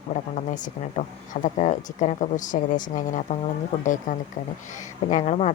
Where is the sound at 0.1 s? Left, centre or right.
Left.